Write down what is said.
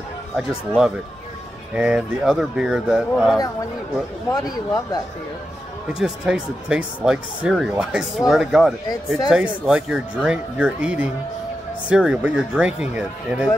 I just love it. And the other beer that... Well, why do you love that beer? It just tastes like cereal. I swear to God. It tastes like you're eating cereal, but you're drinking it. And